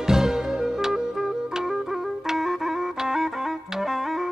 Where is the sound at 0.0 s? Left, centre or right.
Centre.